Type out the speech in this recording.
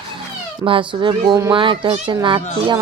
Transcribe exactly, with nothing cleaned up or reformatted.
ভাসুরের বৌমা, এটা হচ্ছে নাতি।